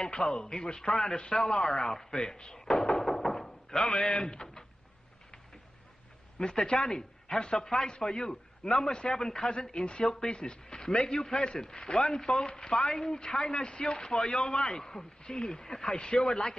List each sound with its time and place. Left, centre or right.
0.2 s a man's voice: left
3.0 s a sound: centre
3.7 s a man's voice: left
6.4 s a man's voice: centre
10.0 s a man's voice: left